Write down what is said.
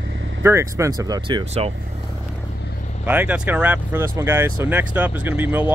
Very expensive though too. So I think that's gonna wrap it for this one, guys. So next up is gonna be Milwaukee.